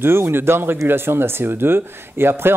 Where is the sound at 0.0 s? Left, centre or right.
Right.